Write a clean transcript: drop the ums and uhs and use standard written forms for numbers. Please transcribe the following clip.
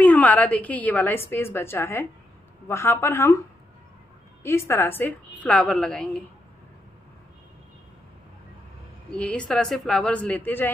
हमारा देखिए ये वाला स्पेस बचा है, वहाँ पर हम इस तरह से फ्लावर लगाएंगे। ये इस तरह से फ्लावर्स लेते जाएंगे।